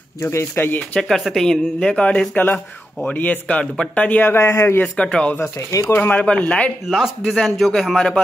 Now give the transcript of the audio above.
जो कि इसका ये चेक कर सकते हैं, ये ले कार्ड है इसका और ये इसका दुपट्टा दिया गया है, ये इसका ट्राउजर्स है। एक और हमारे पास light last design जो कि हमारे पास।